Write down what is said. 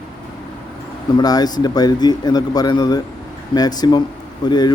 നമ്മുടെ ആയുസ്സിന്റെ പരിധി എന്നൊക്കെ പറയുന്നത് മാക്സിമം ഒരു